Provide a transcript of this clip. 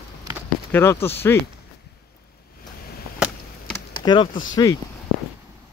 Get off the street. Get off the street.